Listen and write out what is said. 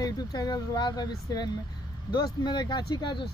YouTube channel royal Ravi 7 में। दोस्त, मेरे गाछी का जो।